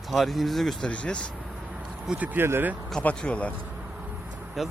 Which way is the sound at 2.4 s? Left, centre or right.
Right.